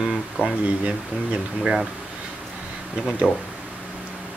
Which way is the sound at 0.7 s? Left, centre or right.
Right.